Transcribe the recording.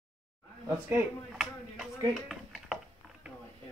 Let's skate. Skate.